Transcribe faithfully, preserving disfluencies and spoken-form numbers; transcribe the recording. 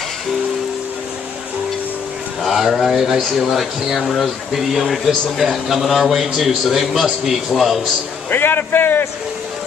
All right, I see a lot of cameras, video, this and that coming our way too, so they must be close. We got a fish.